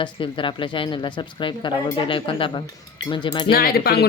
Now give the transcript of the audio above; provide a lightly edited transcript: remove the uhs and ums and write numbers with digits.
असतील तर आपल्या चॅनलला सबस्क्राईब करा व बेल आयकॉन दाबा, म्हणजे माझे येणारे पुढील.